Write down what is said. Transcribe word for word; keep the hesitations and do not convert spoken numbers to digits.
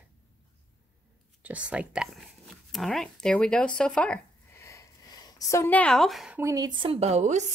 Just like that. All right, there we go so far. So now we need some bows.